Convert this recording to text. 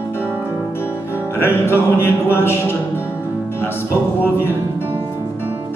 Ręką nie głaszcze nas po głowie.